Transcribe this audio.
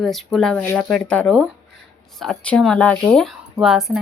Veg pulao ఎలా పెడతారో అచ్చం అలాగే వాసన.